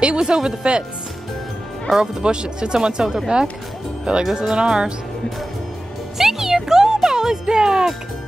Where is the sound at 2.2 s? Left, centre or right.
Right.